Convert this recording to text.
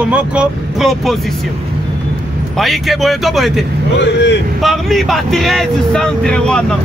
Moko proposition bayike boye to boye te. Parmi ba 13 centre wana.